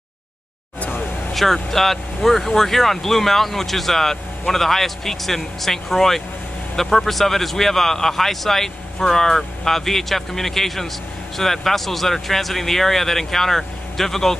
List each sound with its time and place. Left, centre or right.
0.7 s vehicle: left
1.3 s speech: centre